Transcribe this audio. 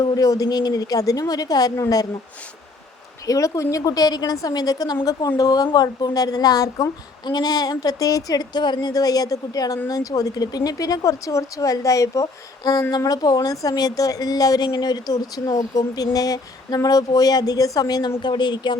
കൂടി ഒതുങ്ങി ഇങ്ങനെ ഇരിക്കും. അതിനും ഒരു കാരണമുണ്ടായിരുന്നു. ഇവൾ കുഞ്ഞു കുട്ടിയായിരിക്കണ സമയത്തൊക്കെ നമുക്ക് കൊണ്ടുപോകാൻ കുഴപ്പമുണ്ടായിരുന്നില്ല. ആർക്കും അങ്ങനെ പ്രത്യേകിച്ച് എടുത്ത് പറഞ്ഞത് വയ്യാത്ത കുട്ടിയാണെന്നൊന്നും ചോദിക്കില്ല. പിന്നെ പിന്നെ കുറച്ച് കുറച്ച് വലുതായപ്പോൾ നമ്മൾ പോണ സമയത്ത് എല്ലാവരും ഇങ്ങനെ ഒരു തുറിച്ച് നോക്കും. പിന്നെ നമ്മൾ പോയി അധിക സമയം നമുക്കവിടെ ഇരിക്കാൻ.